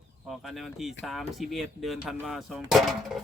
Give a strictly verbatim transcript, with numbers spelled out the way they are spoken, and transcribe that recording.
พอกันในวันที่ สามสิบเอ็ด เดือนธันวาคมสองพัน